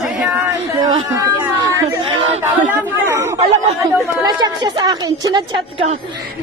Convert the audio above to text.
Alam mo, na-chat siya sa akin, chinachat ka.